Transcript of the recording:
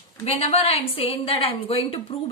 Whenever I am saying that I am going to prove